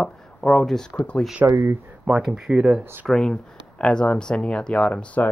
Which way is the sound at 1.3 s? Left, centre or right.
Right.